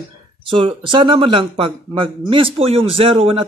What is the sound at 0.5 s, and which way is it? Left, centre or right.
A man's voice, right.